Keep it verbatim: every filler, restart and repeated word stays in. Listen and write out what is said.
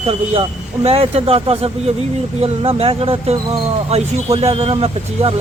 روپیہ۔ اوہ میں ایتھے دس دس روپئیے، ویہہ ویہہ روپئیے لینا۔ میں کیہڑا ایتھے آئی سی یو کھولیا تے میں پچی ہزار۔